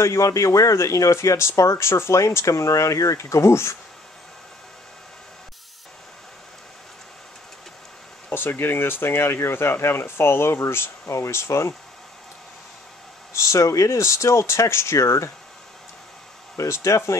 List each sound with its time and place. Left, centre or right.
0.0 s speech: left
1.6 s speech: left
8.3 s speech: left
13.3 s speech: left
16.5 s speech: left